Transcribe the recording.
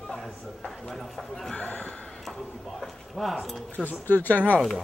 这是煎啥了？这？